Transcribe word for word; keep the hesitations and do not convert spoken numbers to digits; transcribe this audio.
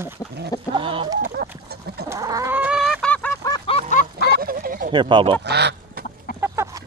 Here, Pablo.